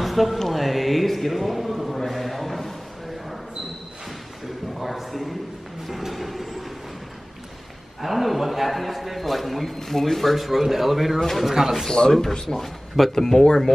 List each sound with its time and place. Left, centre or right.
0.0 s a sound: centre
0.5 s a man's voice: centre
2.0 s a sound: centre
4.7 s a sound: centre
8.0 s a man's voice: centre
10.3 s a man's voice: centre
11.1 s speech: centre
11.4 s speech: centre
12.1 s a man's voice: centre
13.3 s speech: left